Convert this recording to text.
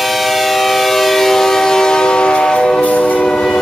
(no speech)